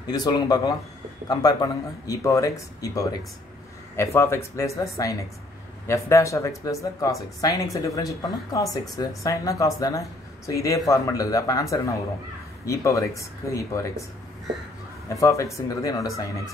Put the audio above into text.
இது சொல்லுங்க பார்க்கலாம், கம்பேர் பண்ணுங்க. E power x, e power x, f of x பிளேஸில் sine x, f dash of x பிளேஸில் cos X. Sign எக்ஸை டிஃப்ரென்ஷியேட் பண்ணால் காஸ் எக்ஸ், சைன்னா காஸ் தானே. ஸோ இதே ஃபார்மெட்டில் இருக்குது. அப்போ ஆன்சர் என்ன வரும்? E power எக்ஸ்க்கு e power x, f of எக்ஸுங்கிறது என்னோட சைன் எக்ஸ்.